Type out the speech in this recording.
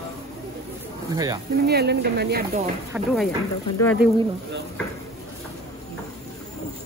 မ့မ့ၢ်လၢနကမၤန့ၢ်အဒီးဖးဒိၣ်ယၤ ဒီးဖးဒိၣ်သ့ၣ်ဝံၤလီၤ.